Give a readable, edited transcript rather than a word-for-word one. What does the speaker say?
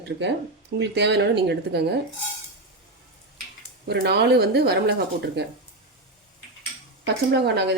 இருக்கேன். உங்களுக்கு தேவையான நீங்கள் எடுத்துக்கோங்க. ஒரு 4 வந்து வரமிளகாய் போட்டிருக்கேன். பச்சை மிளகாய் நாங்கள்.